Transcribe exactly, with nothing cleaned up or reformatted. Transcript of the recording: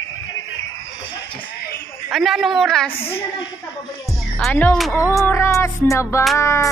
Ano, anong oras? Anong oras na ba?